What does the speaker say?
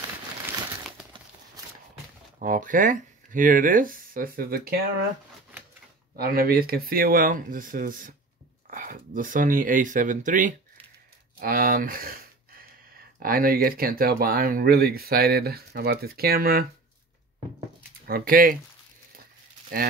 Okay, here it is. This is the camera. I don't know if you guys can see it well. This is the Sony A7 III. I know you guys can't tell, but I'm really excited about this camera. Okay.